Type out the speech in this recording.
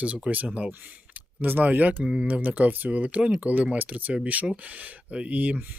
Звуковий сигнал. Не знаю як, не вникав в цю електроніку, але майстер це обійшов. І